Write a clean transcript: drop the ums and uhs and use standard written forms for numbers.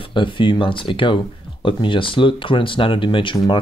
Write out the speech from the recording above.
A few months ago. Let me just look. Current Nanodimension